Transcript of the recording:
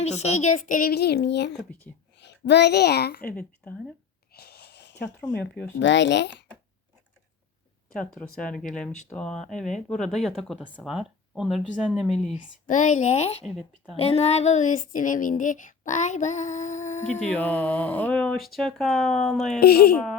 Bir şey gösterebilir miyim? Tabii ki. Böyle ya. Evet, bir tane. Tiyatro mu yapıyorsun? Böyle. Tiyatro sergilemiş Doğa. Evet. Burada yatak odası var. Onları düzenlemeliyiz. Böyle. Evet, bir tane. Ve Noel Baba üstüne bindi. Bye bye. Gidiyor. Hoşça kal Noel Baba.